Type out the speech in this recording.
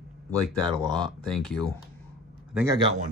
Like that a lot. Thank you. I think I got one.